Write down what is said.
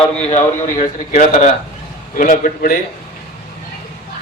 ಅವ್ರಿಗೆ ಇವ್ರಿಗೆ ಹೇಳ್ಸಿರಿ ಕೇಳ್ತಾರ. ಇವೆಲ್ಲ ಬಿಟ್ಬಿಡಿ.